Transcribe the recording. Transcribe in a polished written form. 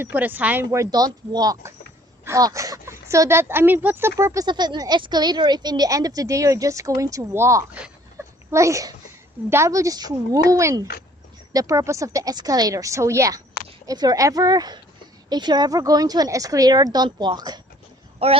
Put a sign where don't walk. Walk. So that, I mean, what's the purpose of an escalator if in the end of the day you're just going to walk? Like, that will just ruin the purpose of the escalator. So yeah, if you're ever going to an escalator, don't walk. Or